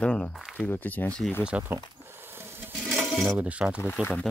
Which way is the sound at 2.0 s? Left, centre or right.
Right.